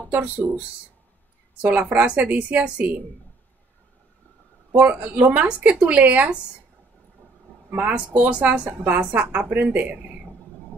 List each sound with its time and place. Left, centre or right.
1.6 s a woman's voice: right
4.7 s speech: right
7.7 s a woman's voice: right
8.6 s a woman's voice: right